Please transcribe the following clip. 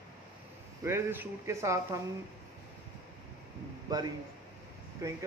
इस सूट के साथ हम बारीक क्रिंकल।